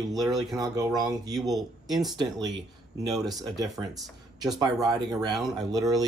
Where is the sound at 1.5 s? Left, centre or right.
Centre.